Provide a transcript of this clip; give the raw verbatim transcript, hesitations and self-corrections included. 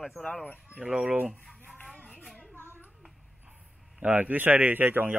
Là số đó luôn. Zalo luôn. Rồi cứ xoay đi, xoay tròn.